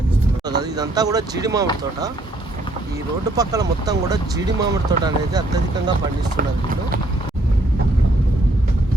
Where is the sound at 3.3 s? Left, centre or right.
Centre.